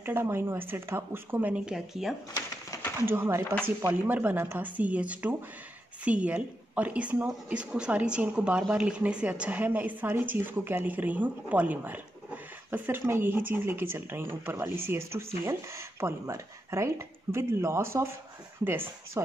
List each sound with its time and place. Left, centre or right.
0.0 s a woman's voice: right
1.5 s a woman's voice: centre
3.1 s speech: right
4.1 s a woman's voice: centre